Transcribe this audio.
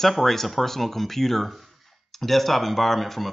Separates a personal computer desktop environment from a